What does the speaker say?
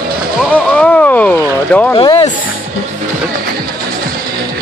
Oh, Don. Yes.